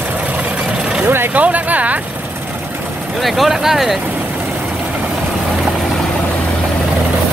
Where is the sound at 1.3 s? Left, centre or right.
Right.